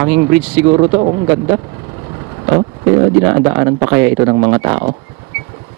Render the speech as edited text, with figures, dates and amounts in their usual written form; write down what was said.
Hanging bridge siguro to. Oh, ang ganda. Oh, kaya dinadaanan pa kaya ito ng mga tao.